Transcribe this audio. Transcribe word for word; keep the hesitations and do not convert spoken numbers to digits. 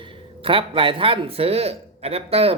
ครับหลายท่านซื้ออะแดปเตอร์